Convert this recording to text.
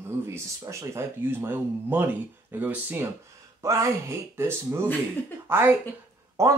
Movies, especially if I have to use my own money to go see them. But I hate this movie. On